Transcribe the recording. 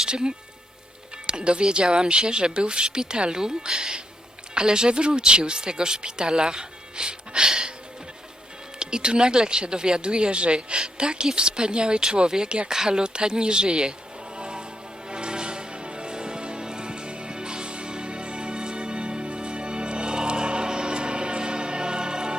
Jeszcze dowiedziałam się, że był w szpitalu, ale że wrócił z tego szpitala. I tu nagle się dowiaduję, że taki wspaniały człowiek jak Halota nie żyje.